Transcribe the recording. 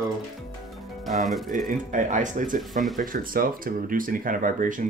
It isolates it from the fixture itself to reduce any kind of vibrations.